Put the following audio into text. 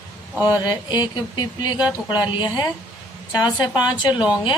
और एक पीपली का टुकड़ा लिया है, 4 से 5 लौंग है।